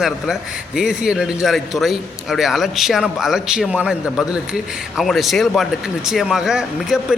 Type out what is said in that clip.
நேரத்தில் தேசிய நெடுஞ்சாலைத்துறை அவருடைய அலட்சியமான இந்த பதிலுக்கு, அவங்களுடைய செயல்பாட்டுக்கு நிச்சயமாக மிகப்பெரிய.